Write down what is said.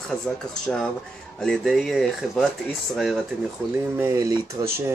חזק עכשיו על ידי חברת ישראייר, אתם יכולים להתרשם.